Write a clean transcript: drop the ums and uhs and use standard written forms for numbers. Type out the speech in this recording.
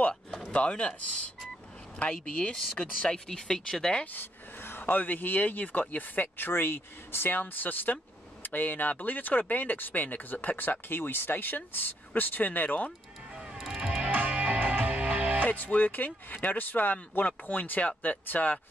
Bonus. ABS, good safety feature that. Over here you've got your factory sound system, and I believe it's got a band expander because it picks up Kiwi stations. Just turn that on. It's working. Now I just want to point out that